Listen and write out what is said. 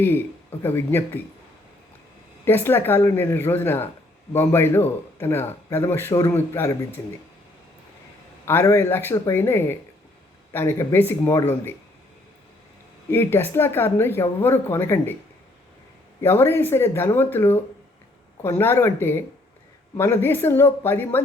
ఒక విజ్ఞప్తి. టెస్లా కార్లు నిన్న రోజున బొంబాయిలో తన ప్రథమ షోరూమ్ ప్రారంభించింది. 60 లక్షల పైనే దాని యొక్క బేసిక్ మోడల్ ఉంది. ఈ టెస్లా కార్ను ఎవ్వరు కొనకండి. ఎవరైనా సరే ధనవంతులు కొన్నారు అంటే మన దేశంలో 10 మంది.